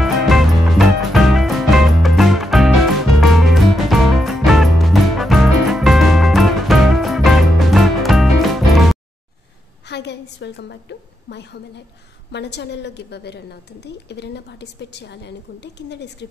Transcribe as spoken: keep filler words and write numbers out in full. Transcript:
Hi guys, welcome back to my home elite. మన ఛానల్లో give away run అవుతుంది. ఎవరైనా పార్టిసిపేట్ చేయాలి అనుకుంటే కింద డిస్క్రిప్షన్.